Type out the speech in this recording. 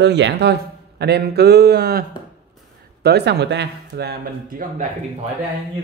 Đơn giản thôi, anh em cứ tới xong người ta là mình chỉ cần đặt cái điện thoại ra như.